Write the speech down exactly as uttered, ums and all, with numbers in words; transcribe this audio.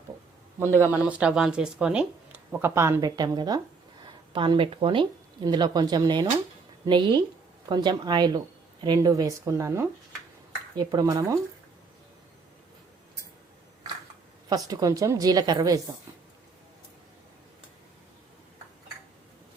ముందుగా మనం stove on చేసుకొని ఒక పాన్ పెట్టాం కదా, పాన్ పెట్టుకొని ఇందులో కొంచెం నేను నెయ్యి కొంచెం ఆయిల్ రెండు వేసుకున్నాను. ఇప్పుడు మనము ఫస్ట్ కొంచెం జీలకర్ర వేద్దాం.